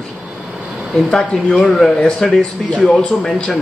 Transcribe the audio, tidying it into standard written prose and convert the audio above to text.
In fact, in your yesterday's speech, you also mentioned.